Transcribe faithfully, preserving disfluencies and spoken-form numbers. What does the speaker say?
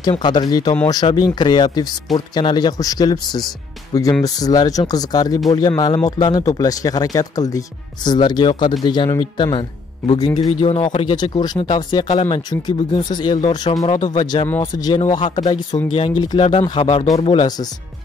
Qadrli tomoshabin, Kreativ Sport kanaliga xush kelibsiz. Bugun biz sizlar uchun qiziqarli bo'lgan ma'lumotlarni to'plashga harakat qildik. Sizlarga yoqadi degan umiddaman. Bugungi videoni oxirigacha ko'rishni tavsiya qilaman, chunki bugun siz Eldor Shomurodov va jamoasi Genoa haqidagi so'nggi yangiliklardan xabardor bo'lasiz.